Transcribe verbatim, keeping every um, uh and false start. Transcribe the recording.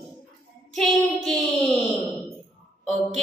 Thinking. Okay.